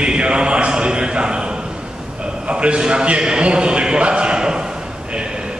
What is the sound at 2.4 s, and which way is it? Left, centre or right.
A man's voice, right.